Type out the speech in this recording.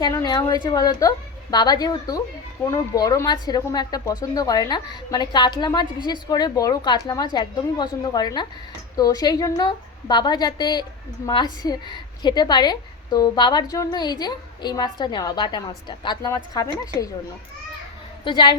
কেন নেওয়া হয়েছে বলো তো? বাবা যেহেতু কোনো বড় মাছ সেরকম একটা পছন্দ করে না, মানে কাতলা মাছ বিশেষ করে বড় কাতলা মাছ একদমই পছন্দ করে না। তো সেই জন্য বাবা যাতে মাছ খেতে পারে, তো বাবার জন্য এই যে এই মাছটা নেওয়া, বাটা মাছটা, কাতলা মাছ খাবে না সেই জন্য। তো যাই।